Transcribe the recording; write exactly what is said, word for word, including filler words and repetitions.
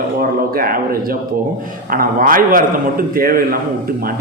ஓரளவுக்கு ஆவரேஜாக போகும். ஆனால் வாய் வார்த்தை மட்டும் தேவையில்லாமல் விட்டு மாட்டி.